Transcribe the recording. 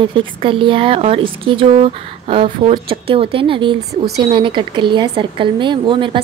Fix कर लिया है। और इसकी जो 4 चक्के होते हैं ना व्हील्स, उसे मैंने कट कर लिया है सर्कल में। वो मेरे पास।